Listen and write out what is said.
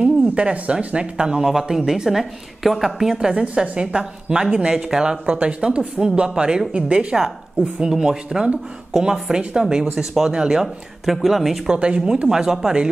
Interessantes, né, que tá na nova tendência, né, que é uma capinha 360 magnética. Ela protege tanto o fundo do aparelho e deixa o fundo mostrando, como a frente também. Vocês podem ali, ó, tranquilamente, protege muito mais o aparelho.